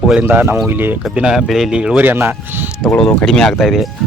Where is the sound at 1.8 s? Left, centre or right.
Centre.